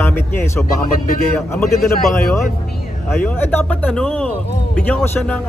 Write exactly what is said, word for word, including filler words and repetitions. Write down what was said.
Gamit niya eh. So baka magbigay. Ah, maganda na ba ngayon? Ayun. Eh dapat ano, bigyan ko siya ng